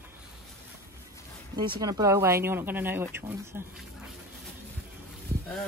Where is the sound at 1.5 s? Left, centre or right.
Centre.